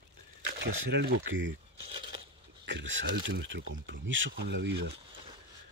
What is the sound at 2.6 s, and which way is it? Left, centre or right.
Speech, right.